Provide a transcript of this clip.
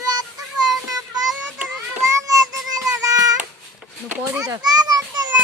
నువ్వు పోదీదా.